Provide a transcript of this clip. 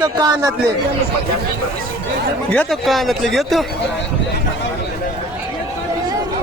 कानातले घेतो, कानातले घेतो.